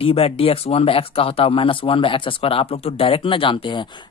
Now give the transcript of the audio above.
D by d x 1 by x का होता है -1 by x square, आप लोग तो डायरेक्ट ना जानते हैं।